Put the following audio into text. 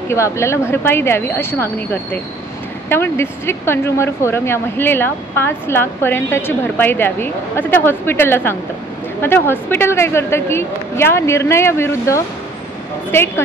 किंवा आपल्याला भरपाई द्यावी अशी मागणी करते. त्यामुळे district consumer forum या महिलेला 5 लाखपर्यंतची भरपाई द्यावी असं त्या हॉस्पिटलला सांगतं. मात्र हॉस्पिटल काय करतं की या निर्णयाविरुद्ध स्टेट